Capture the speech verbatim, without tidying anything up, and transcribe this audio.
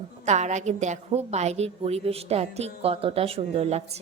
তার আগে দেখো বাইরের পরিবেশটা ঠিক কতটা সুন্দর লাগছে।